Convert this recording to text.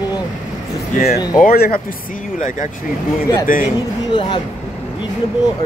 Suspicion. Yeah, or they have to see you like actually doing the thing. They need to be able to have reasonable or